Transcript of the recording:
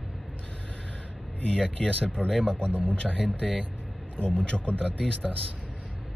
Y aquí es el problema cuando mucha gente o muchos contratistas.